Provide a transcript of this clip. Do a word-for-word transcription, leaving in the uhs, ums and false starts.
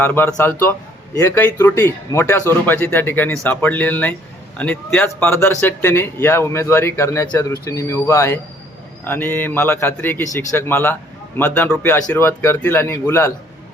कारभार चालतो. एकही त्रुटी मोठ्या स्वरूपाची त्या ठिकाणी सापडलेली नाही आणि त्याच पारदर्शकतेने या उमेदवारी करण्याच्या दृष्टीने मी उभा आहे आणि मला खात्री आहे की शिक्षक मला मतदानरूपी आशीर्वाद करतील आणि गुलाल.